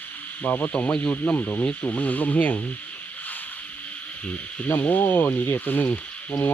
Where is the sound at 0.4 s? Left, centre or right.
Left.